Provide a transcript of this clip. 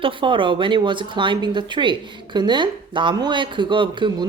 The photo when he was climbing the tree. 그는 나무에 그거 그 문.